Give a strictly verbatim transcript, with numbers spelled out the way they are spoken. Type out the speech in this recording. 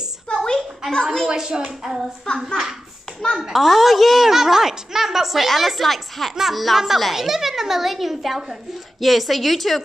But we, but we, And I'm always showing Alice but Mum, Mum. Oh, yeah, Mum, right. So Mum, but we live, Alice likes hats. Lovely. Mum, Mum, but we live in the Millennium Falcon. Yeah, so you two have